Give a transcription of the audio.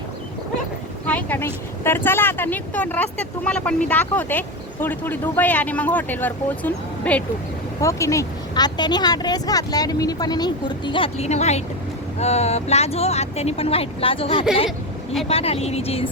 आहे का नाही? तर चला, आता निघतो आणि रस्त्यात तुम्हाला पण मी दाखवते थोडी थोडी दुबई आणि मग हॉटेलवर पोहोचून भेटू, हो की नाही? आत्याने हा ड्रेस घातलाय आणि मिनी पण ही कुर्ती घातली ना, व्हाईट प्लाझो. आत्याने पण व्हाईट प्लाझो घातलाय. ही पण आणि हिने जीन्स.